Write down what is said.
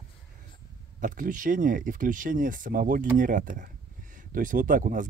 Отключение и включение самого генератора. То есть вот так у нас.